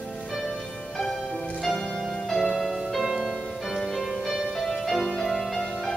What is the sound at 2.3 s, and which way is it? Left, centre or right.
Music, centre.